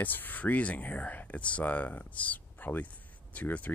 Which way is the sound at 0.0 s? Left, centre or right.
Left.